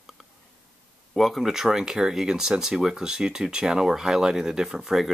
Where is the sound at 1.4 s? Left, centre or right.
Centre.